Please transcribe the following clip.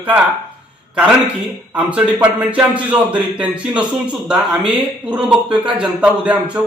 का? कारण की आमचं डिपार्टमेंटची आमची जबाबदारी, त्यांची नसून सुद्धा आम्ही पूर्ण बघतोय का जनता उद्या आमच्या.